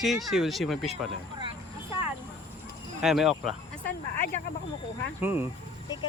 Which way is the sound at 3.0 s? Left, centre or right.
Centre.